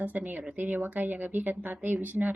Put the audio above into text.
Sāsane rate. Devakāyā abhikkantā, te vijānātha